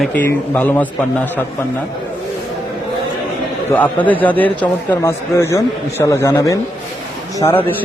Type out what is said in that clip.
অনেকেই ভালো মাছ পান না, স্বাদ পান না। তো আপনাদের যাদের চমৎকার মাছ প্রয়োজন ইনশাল্লাহ জানাবেন। সারা দেশে।